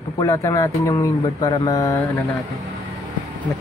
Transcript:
Pupulat lang natin yung mainboard para ano natin.